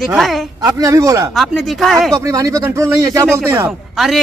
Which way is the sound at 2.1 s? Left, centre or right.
Right.